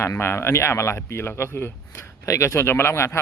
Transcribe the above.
านมา อันนี้อ่านมาหลายปีแล้วก็คือ ถ้าเอกชนจะมารับงานภาค